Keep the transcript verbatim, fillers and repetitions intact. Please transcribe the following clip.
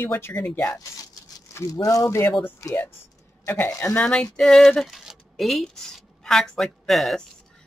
What you're gonna get. You will be able to see it. Okay, and then I did eight packs like this.